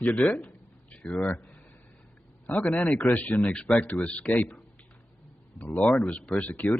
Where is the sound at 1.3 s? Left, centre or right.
Left.